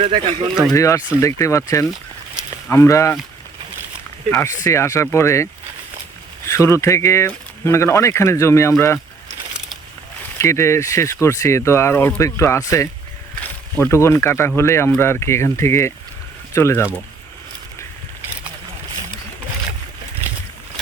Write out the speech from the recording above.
তো ভিউয়ার্স দেখতে পাচ্ছেন আমরা আসছি, আসার পরে শুরু থেকে মনে করেন অনেকখানি জমি আমরা কেটে শেষ করছি। তো আর অল্প একটু আছে, ওটুকুন কাটা হলে আমরা আর কি এখান থেকে চলে যাব।